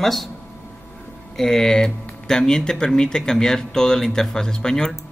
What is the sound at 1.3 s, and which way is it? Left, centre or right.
Speech, centre.